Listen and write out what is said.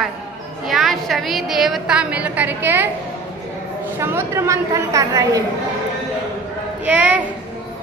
यहाँ सभी देवता मिल करके समुद्र मंथन कर रहे हैं। ये।